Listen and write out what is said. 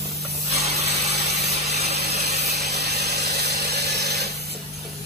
(no speech)